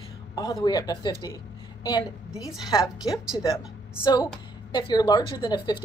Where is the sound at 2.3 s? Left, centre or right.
Centre.